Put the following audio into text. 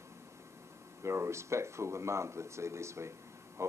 Very respectful amount, let's say this way, of